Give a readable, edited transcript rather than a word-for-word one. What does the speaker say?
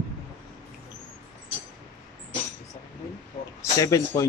7.